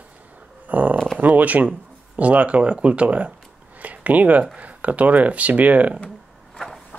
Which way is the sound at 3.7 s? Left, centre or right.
Right.